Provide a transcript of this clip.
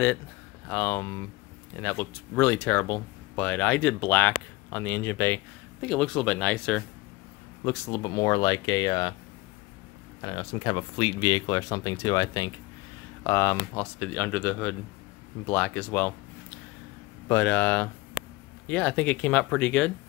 It, and that looked really terrible, but I did black on the engine bay. I think it looks a little bit nicer. Looks a little bit more like a, I don't know, some kind of a fleet vehicle or something too, I think. Also did the under the hood black as well. But yeah, I think it came out pretty good.